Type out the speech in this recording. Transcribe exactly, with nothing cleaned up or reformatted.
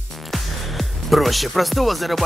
Проще простого зарабатывать.